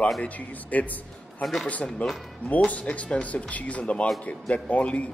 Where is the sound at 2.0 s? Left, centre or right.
Left.